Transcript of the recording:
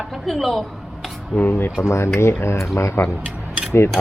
สักครึ่งโล นี่ประมาณนี้มาก่อน นี่